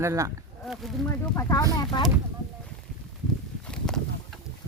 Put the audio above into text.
นั่นล่ะ เออไปเมื่อดูขาเช้าแน่ไป